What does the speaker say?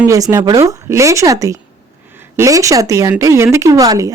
చేసినప్పుడు లేషాతి, లేషాతి అంటే ఎందుకు ఇవ్వాలి.